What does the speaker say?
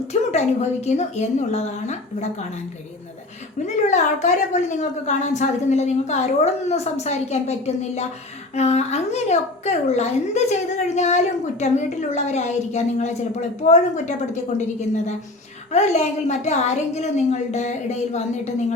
ബുദ്ധിമുട്ട് അനുഭവിക്കുന്നു എന്നുള്ളതാണ് ഇവിടെ കാണാൻ കഴിയുന്നത്. മുന്നിലുള്ള ആൾക്കാരെ പോലും നിങ്ങൾക്ക് കാണാൻ സാധിക്കുന്നില്ല, നിങ്ങൾക്ക് ആരോടും നിന്ന് സംസാരിക്കാൻ പറ്റുന്നില്ല. അങ്ങനെയൊക്കെയുള്ള എന്ത് ചെയ്തു കഴിഞ്ഞാലും കുറ്റം, വീട്ടിലുള്ളവരായിരിക്കാം നിങ്ങളെ ചിലപ്പോൾ എപ്പോഴും കുറ്റപ്പെടുത്തിക്കൊണ്ടിരിക്കുന്നത്. അതല്ലെങ്കിൽ മറ്റാരെങ്കിലും നിങ്ങളുടെ ഇടയിൽ വന്നിട്ട് നിങ്ങൾ